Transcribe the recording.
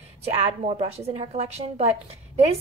to add more brushes in her collection. But this